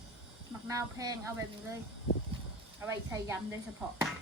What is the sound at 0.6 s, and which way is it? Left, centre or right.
Speech, centre.